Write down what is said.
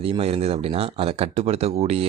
அதிகமாக இருந்தது அப்படின்னா அதை கட்டுப்படுத்தக்கூடிய.